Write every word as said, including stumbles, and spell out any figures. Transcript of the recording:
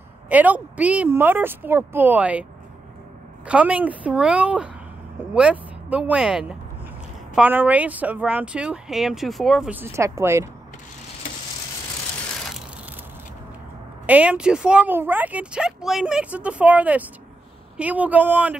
It'll be Motorsport Boy coming through with the win. Final race of round two, A M twenty-four versus Techblade. A M twenty-four will wreck and Techblade makes it the farthest. He will go on to